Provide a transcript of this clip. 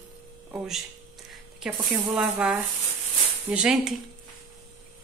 Hoje. Daqui a pouquinho eu vou lavar. Minha gente,